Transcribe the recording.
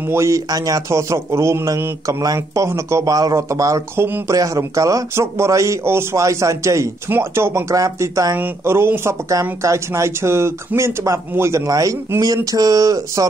មួយអាជ្ញាធរស្រុករួមនឹងកម្លាំងប៉ុស្តិ៍នគរបាលរដ្ឋបាលឃុំព្រះរំកិលស្រុកបូរីអូស្វាយសែនជ័យឆ្មក់ចុះបង្ក្រាបទីតាំងរោងសិប្បកម្មកែច្នៃឈើគ្មានច្បាប់មួយកន្លែងមានឈើស